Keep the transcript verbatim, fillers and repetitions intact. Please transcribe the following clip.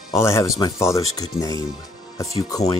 All I have is my father's good name, a few coins.